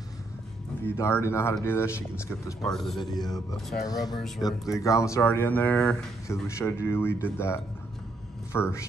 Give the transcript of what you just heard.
If you already know how to do this, you can skip this part of the video. But our rubbers. Yep, the grommets are already in there because we showed you we did that first.